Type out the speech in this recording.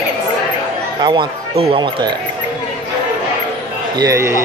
I want that. Yeah.